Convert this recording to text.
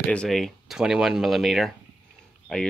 Is a 21 millimeter. I